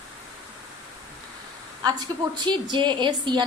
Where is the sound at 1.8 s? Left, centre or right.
Centre.